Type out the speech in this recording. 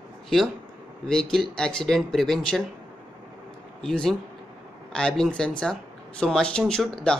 Here, vehicle accident prevention using iBlink sensor. So must and should the